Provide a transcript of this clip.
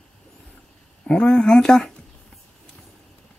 あれ、ハムちゃん。